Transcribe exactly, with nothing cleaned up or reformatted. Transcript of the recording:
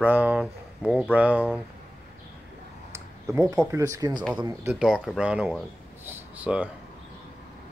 Brown, more brown. The more popular skins are the, the darker browner ones. So.